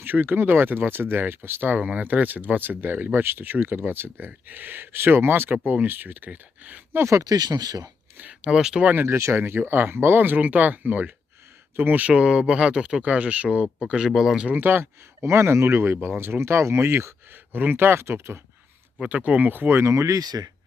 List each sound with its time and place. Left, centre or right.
0.0 s speech: right
6.9 s speech: right
7.2 s speech: right
8.2 s speech: centre
8.9 s speech: right
14.1 s speech: centre
14.4 s speech: right
17.3 s speech: right
18.9 s speech: right